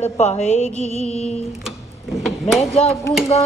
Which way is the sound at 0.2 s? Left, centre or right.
Left.